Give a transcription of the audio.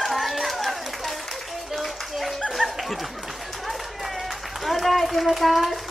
Naik basikal kedok kedok. Alright, terima kasih.